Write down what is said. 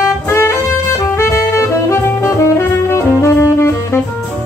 (no speech)